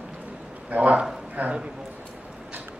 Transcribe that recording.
Được không ạ? Ha.